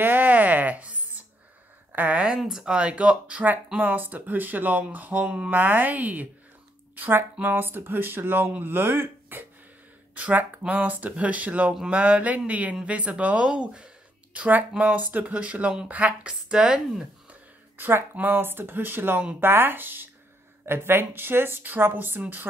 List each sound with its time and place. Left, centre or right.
0.0 s a sound: right
1.9 s a woman's voice: right
2.3 s speech: centre
3.8 s speech: right
5.5 s speech: right
7.0 s speech: right
10.1 s speech: right
17.7 s speech: right